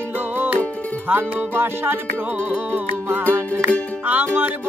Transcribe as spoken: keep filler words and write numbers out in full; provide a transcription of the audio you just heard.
ভালোবাসার প্রমাণ। আমার।